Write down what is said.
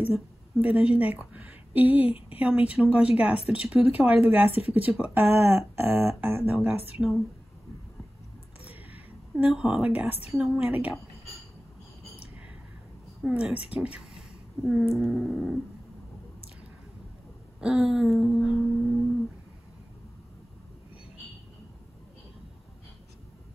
Ver na gineco. E realmente não gosto de gastro. Tipo, tudo que eu olho do gastro, eu fico tipo, ah, ah, ah, não, gastro não. Não rola, gastro não é legal. Não, isso aqui é muito.